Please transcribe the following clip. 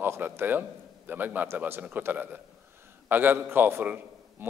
Oxiratda ham demak martabasini ko'taradi. Agar kofir.